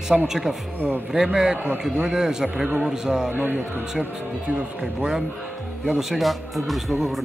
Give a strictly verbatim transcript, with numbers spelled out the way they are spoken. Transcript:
Само чекав време кога ќе дојде за преговор за новиот концепт, отидов кај Бојан. Ја до сега побрз договор.